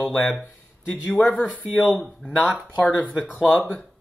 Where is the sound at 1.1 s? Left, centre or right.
Left.